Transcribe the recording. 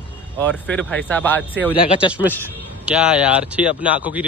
और फिर भाई साहब आज से हो जाएगा चश्मिश। क्या यार, छी अपने आंखों की।